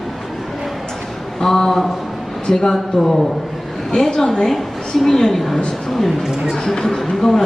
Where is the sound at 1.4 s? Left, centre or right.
Centre.